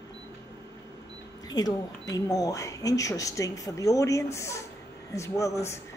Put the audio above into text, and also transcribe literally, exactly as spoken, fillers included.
It'll be more interesting for the audience as well as